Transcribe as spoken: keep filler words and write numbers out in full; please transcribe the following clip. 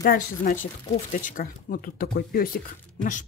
Дальше, значит, кофточка. Вот тут такой песик.